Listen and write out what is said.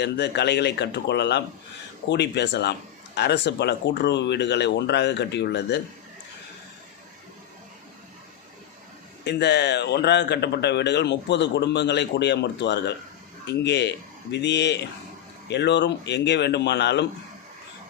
சேர்ந்து கலைகளை கற்றுக்கொள்ளலாம், கூடி பேசலாம். அரசு பல கூட்டுறவு வீடுகளை ஒன்றாக கட்டியுள்ளது. இந்த ஒன்றாக கட்டப்பட்ட வீடுகள் 30 குடும்பங்களை குடியமர்த்துவார்கள். இங்கே விதியே எல்லோரும் எங்கே வேண்டுமானாலும்.